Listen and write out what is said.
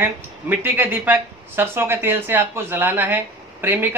मिट्टी के दीपक सरसों के तेल से आपको जलाना है। प्रेमिका।